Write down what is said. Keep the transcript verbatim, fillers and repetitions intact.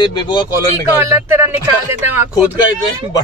बेबो का कॉलर निकाल, कॉलर तेरा निकाल देता हूँ। खुद का इतने।